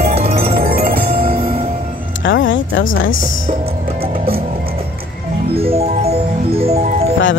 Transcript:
All right, that was nice. 5.